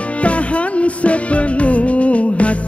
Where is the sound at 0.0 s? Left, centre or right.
Left.